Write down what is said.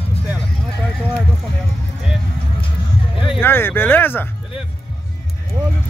Costela. Ah, tá, então é duas panelas. É. E aí, beleza? Beleza.